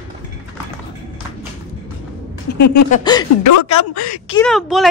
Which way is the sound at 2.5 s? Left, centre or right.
Left.